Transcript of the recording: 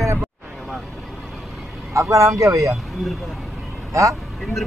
आपका नाम क्या भैया? हाँ?